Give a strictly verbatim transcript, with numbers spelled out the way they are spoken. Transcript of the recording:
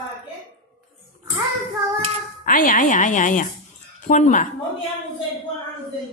અહીંયા અહીંયા અહીંયા અહીંયા ફોનમાં. મમ્મી આમ.